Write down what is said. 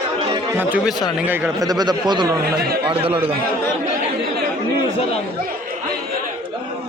నాకు చూపిస్తానండి. ఇంకా ఇక్కడ పెద్ద పెద్ద పోతులు ఉన్నాయి, వాటి అడుగుదాం.